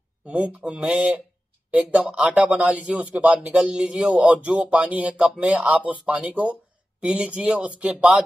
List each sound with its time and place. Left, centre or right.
0.8 s speech: right